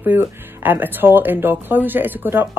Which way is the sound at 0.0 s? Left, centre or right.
Right.